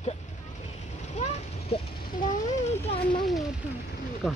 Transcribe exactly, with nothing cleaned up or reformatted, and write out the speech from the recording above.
Ya.